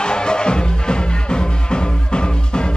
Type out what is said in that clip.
(no speech)